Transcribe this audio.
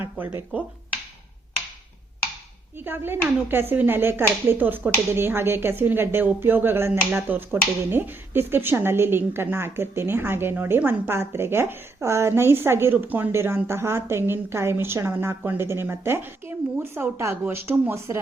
ಮಾಡ್ಕೊಳ್ಬೇಕು. ಈಗಾಗಲೇ ನಾನು ಕೆಸುವಿನ ಎಲೆ ಕರಕಲಿ ತೋರಿಸ್ಕೊಟ್ಟಿದ್ದೀನಿ, ಹಾಗೆ ಕೆಸುವಿನ ಗಡ್ಡೆ ಉಪಯೋಗಗಳನ್ನೆಲ್ಲ ತೋರಿಸ್ಕೊಟ್ಟಿದ್ದೀನಿ. ಡಿಸ್ಕ್ರಿಪ್ಷನಲ್ಲಿ ಲಿಂಕನ್ನು ಹಾಕಿರ್ತೀನಿ. ಹಾಗೆ ನೋಡಿ, ಒಂದು ಪಾತ್ರೆಗೆ ನೈಸಾಗಿ ರುಬ್ಕೊಂಡಿರೋಂತಹ ತೆಂಗಿನಕಾಯಿ ಮಿಶ್ರಣವನ್ನು ಹಾಕ್ಕೊಂಡಿದ್ದೀನಿ. ಮತ್ತು 3 ಸೌಟ್ ಆಗುವಷ್ಟು ಮೊಸರನ್ನು.